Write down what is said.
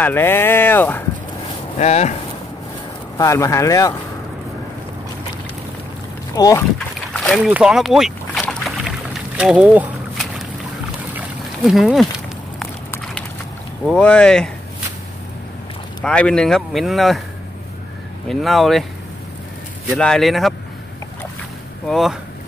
ลาดแล้ว นะ พลาดมาหันแล้ว โอ้ ยังอยู่สองครับอุ้ย โอ้โห โอ้ย ตายเป็นหนึ่งครับเหม็นเลย เหม็นเน่าเลย เสียดายเลยนะครับ โอ้